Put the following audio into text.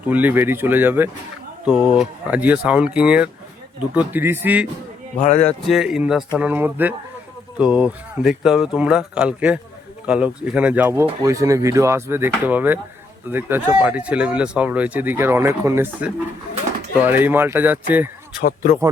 তুললি বেরিয়ে চলে যাবে। তো আজকে সাউন্ড কিংয়ের 2:30ই ভাড়া যাচ্ছে ইন্দাস থানার মধ্যে। তো দেখতে হবে তোমরা, কালকে এখানে যাব, পজিশনে ভিডিও আসবে, দেখতে পাবে। তো দেখতে পাচ্ছ পার্টির ছেলেপিলে সব রয়েছে, দিকের অনেকক্ষণ এসছে। তো আর এই মালটা যাচ্ছে ছত্রখণ্ড।